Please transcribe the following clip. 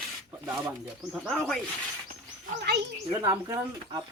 दावा बांधले आपण. दावा बाई. याचं नामकरण.